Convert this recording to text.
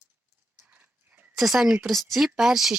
Це самі прості перші.